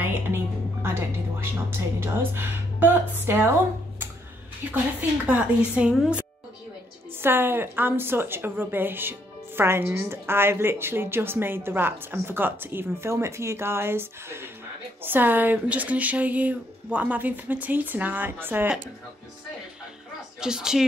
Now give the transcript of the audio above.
And even I don't do the washing up, Tony does. But still, you've got to think about these things. So I'm such a rubbish friend. I've literally just made the wraps and forgot to even film it for you guys. So I'm just going to show you what I'm having for my tea tonight. So just two